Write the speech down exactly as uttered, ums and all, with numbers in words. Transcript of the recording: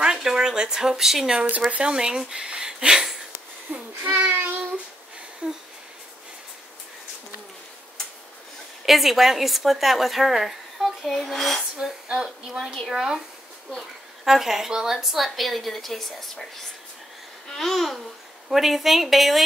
Front door. Let's hope she knows we're filming. Hi. Izzy, why don't you split that with her? Okay, let me split. Oh, you want to get your own? Yeah. Okay. Okay, well, let's let Bailey do the taste test first. Mm. What do you think, Bailey?